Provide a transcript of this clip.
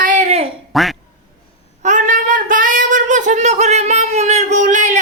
ভাইরে। আর আমার ভাই আবার পছন্দ করে মামুনের বউ লাইলা।